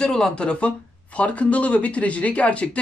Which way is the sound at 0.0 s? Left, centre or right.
Centre.